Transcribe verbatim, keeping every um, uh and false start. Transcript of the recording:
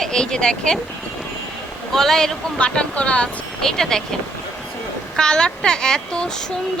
এই যে দেখেন, গলায় এরকম বাটন করা আছে। এইটা দেখেন, কালারটা এত সুন্দর।